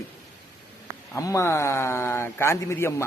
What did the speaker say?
அம்மா காந்திமதி அம்மா.